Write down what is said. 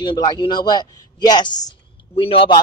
You and be like, you know what? Yes, we know about